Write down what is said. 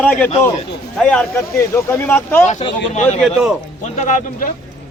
घेतो, काही हरकत नाही. जो कमी मागतो तोच घेतो. कोणतं गाव तुमचं?